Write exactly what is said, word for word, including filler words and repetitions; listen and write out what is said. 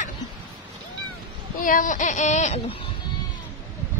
Iya, mau ee. Aduh.